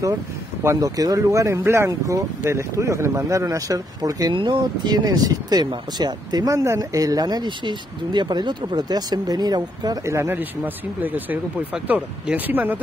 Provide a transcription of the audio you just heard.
Cuando quedó el lugar en blanco del estudio que le mandaron a hacer, porque no tienen sistema. O sea, te mandan el análisis de un día para el otro, pero te hacen venir a buscar el análisis más simple que es el grupo y factor. Y encima no te